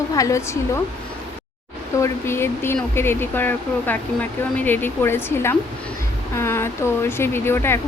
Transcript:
ভালো ছিল। তোর বিয়ের দিন ওকে রেডি করার পর কাকিমাকেও আমি রেডি করেছিলাম। তো সেই ভিডিওটা এখন।